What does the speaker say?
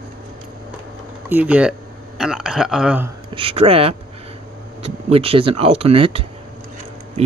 You get a strap, which is an alternate.